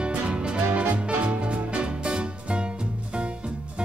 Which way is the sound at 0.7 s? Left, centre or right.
Right.